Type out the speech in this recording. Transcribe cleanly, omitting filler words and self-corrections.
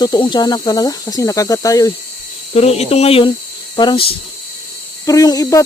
Totoong tiyanak talaga kasi nakagat tayo eh. Pero ito ngayon, parang pero yung iba.